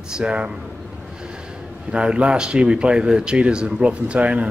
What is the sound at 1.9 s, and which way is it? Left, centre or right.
Speech, centre.